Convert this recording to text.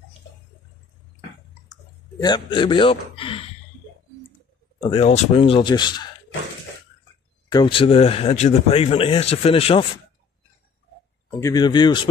Yep, here we up. At the old Spoons, I'll just go to the edge of the pavement here to finish off and give you the view of